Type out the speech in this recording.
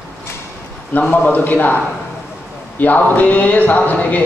ನಮ್ಮ ಬದುಕಿನ ಯಾವುದೇ ಸಾಧನೆಗೆ.